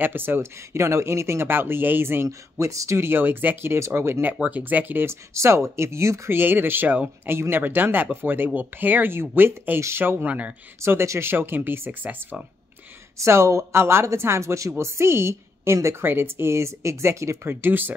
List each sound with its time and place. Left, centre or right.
0.0 s a woman's voice: right
0.7 s a woman's voice: right
2.6 s a woman's voice: right
5.3 s speech: right
6.3 s a woman's voice: right
10.2 s speech: right
10.8 s a woman's voice: right
13.2 s a woman's voice: right
17.5 s speech: right